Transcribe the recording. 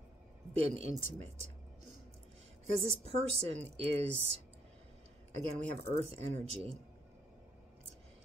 been intimate. Because this person is, again, we have earth energy.